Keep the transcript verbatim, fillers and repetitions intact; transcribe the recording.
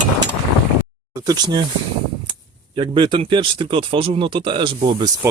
Teoretycznie, jakby ten pierwszy tylko otworzył, no to też byłoby spoko.